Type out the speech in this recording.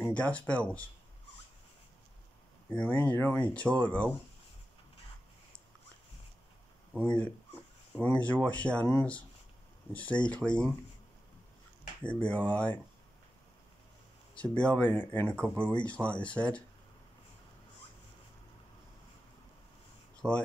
And gas bills. You know what I mean? You don't need toilet roll. As long as you wash your hands and stay clean, it'll be alright. To be over in a couple of weeks, like they said. It's like.